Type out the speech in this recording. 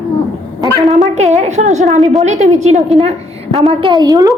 এখন আমাকে শোনো শোনো, আমি বলি তুমি চিনো কিনা। আমাকে ইউলো।